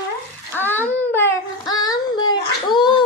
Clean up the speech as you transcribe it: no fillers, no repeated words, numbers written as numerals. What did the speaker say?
Amber, Amber. Oh.